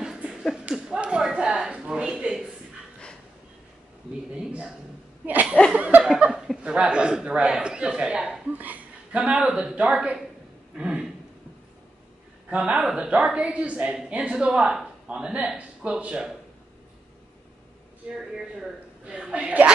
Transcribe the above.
One more time. Methinks. Methinks? Yeah. The wrap up. The wrap up. Yeah, just, Okay. Yeah. Come out of the dark. Come out of the dark ages and into the light on the next Quilt Show. Your ears are.